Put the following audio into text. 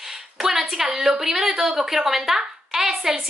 Bueno, chicas, lo primero de todo que os quiero comentar es el